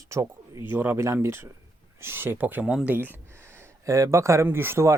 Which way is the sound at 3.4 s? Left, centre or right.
Right.